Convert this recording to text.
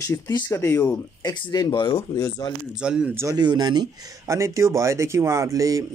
30 गते यो एक्सिडेन्ट भयो, यो जल्यो नानी। अनि त्यो भएदेखि उहाँहरूले।